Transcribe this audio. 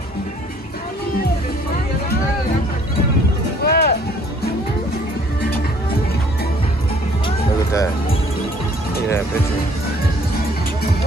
Look at that. Look at that picture.